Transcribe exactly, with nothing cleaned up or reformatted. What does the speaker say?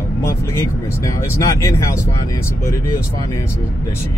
monthly increments. Now, it's not in-house financing, but it is financing that she